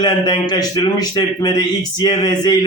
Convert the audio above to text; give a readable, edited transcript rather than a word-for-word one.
Denkleştirilmiş tepkimede X, Y ve Z ile